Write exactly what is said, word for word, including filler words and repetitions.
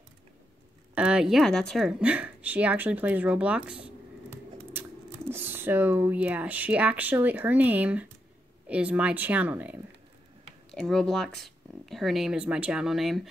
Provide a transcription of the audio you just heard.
Uh, yeah, that's her. She actually plays Roblox. So, yeah, she actually, her name is my channel name. In Roblox, her name is my channel name.